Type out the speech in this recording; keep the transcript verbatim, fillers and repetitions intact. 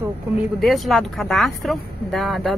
Comigo desde lá do cadastro, da, da,